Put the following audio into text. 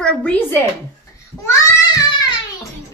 For a reason. Why?